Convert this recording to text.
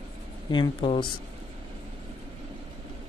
Impulse.